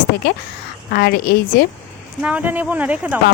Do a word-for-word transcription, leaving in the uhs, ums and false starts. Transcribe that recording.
থেকে। আর এই যে না, ওটা নেবো না, রেখে দাও।